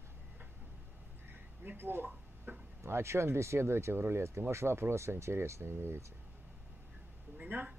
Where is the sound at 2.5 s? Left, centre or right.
Right.